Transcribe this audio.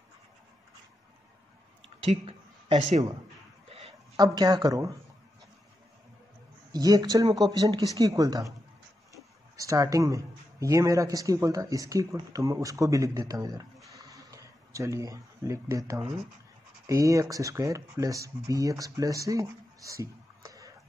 ठीक ऐसे हुआ। अब क्या करो, ये एक्चुअल में कोएफिशिएंट किसकी इक्वल था स्टार्टिंग में, ये मेरा किसकी इक्वल था, इसकी इक्वल, तो मैं उसको भी लिख देता हूँ इधर। चलिए लिख देता हूँ a x square plus b x plus c।